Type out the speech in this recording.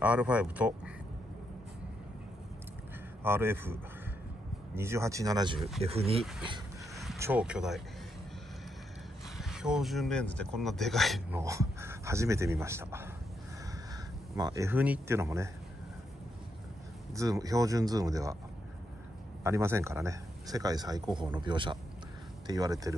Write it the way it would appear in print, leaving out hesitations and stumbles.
R5 と RF2870F2 超巨大。標準レンズでこんなでかいのを初めて見ました。まあ F2 っていうのもね、ズーム、標準ズームではありませんからね。世界最高峰の描写って言われてる。